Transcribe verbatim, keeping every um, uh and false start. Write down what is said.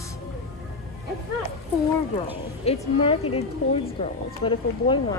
It's not for girls. It's marketed towards girls. But if a boy wants